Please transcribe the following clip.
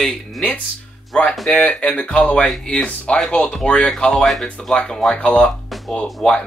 Knits right there, and the colorway is, I call it the Oreo colorway, but it's the black and white color, or white.